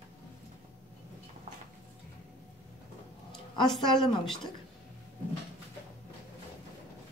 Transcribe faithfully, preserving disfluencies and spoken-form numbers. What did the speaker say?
Astarlamamıştık.